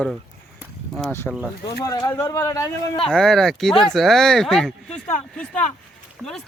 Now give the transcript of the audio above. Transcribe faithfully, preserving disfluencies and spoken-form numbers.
মাশাআল্লাহ। হ্যাঁ রে, কি ধরছে এই? তুস্তা তুস্তা।